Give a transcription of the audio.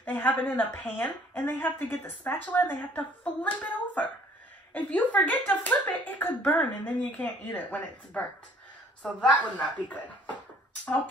They have it in a pan and they have to get the spatula and they have to flip it over. If you forget to flip it, it could burn and then you can't eat it when it's burnt. So that would not be good.